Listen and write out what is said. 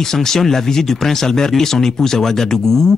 Qui sanctionne la visite du prince Albert et son épouse à Ouagadougou.